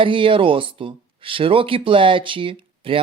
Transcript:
Енергія росту, широкі плечі,